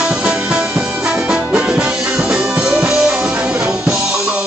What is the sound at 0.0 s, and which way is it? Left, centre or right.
Music, centre.